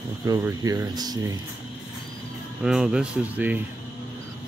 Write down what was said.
Look over here and see. Well, this is the